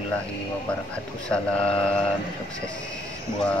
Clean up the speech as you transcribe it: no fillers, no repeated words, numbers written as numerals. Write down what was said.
Warahmatullahi wabarakatuh. Salam sukses buat.